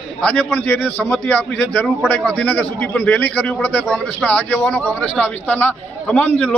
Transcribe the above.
આજે પણ જે રીતે સંમતિ આપી છે, જરૂર પડે ગાંધીનગર સુધી પણ રેલી કરવી પડે તો કોંગ્રેસના આગેવાનો, કોંગ્રેસના વિસ્તારના તમામ જે